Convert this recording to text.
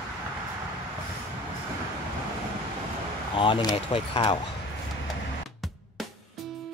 อ๋อนี่ไงถ้วยข้าว